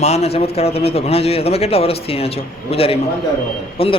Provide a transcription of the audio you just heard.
માના ચમત્કાર તમે તો ઘણા જોયા. તમે કેટલા વર્ષથી અહીંયા છો પૂજારીમાં? 15 વર્ષ. 15.